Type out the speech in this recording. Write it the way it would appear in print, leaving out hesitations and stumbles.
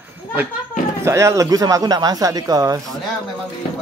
Soalnya Legu sama aku nggak masak di kos. Soalnya memang di.